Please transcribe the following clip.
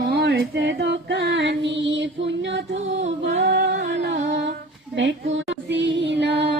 Jedokkani punyo tubolo, bekkun silo.